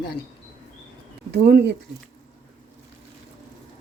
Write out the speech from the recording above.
धुवून घेतली.